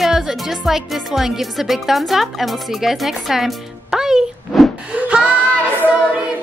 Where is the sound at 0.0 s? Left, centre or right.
Centre.